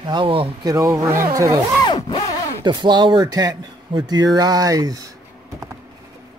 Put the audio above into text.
Now we'll get over into the flower tent with your eyes.